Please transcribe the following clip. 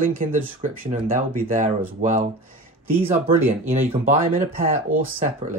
Link in the description and they'll be there as well. These are brilliant. You know, you can buy them in a pair or separately.